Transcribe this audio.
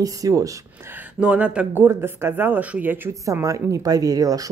Несешь? Но она так гордо сказала, что я чуть сама не поверила, что